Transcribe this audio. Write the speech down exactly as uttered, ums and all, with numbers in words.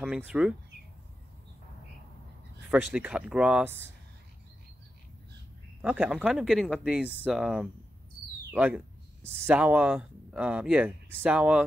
Coming through. Freshly cut grass. Okay, I'm kind of getting like these, um, like sour, um, yeah, sour.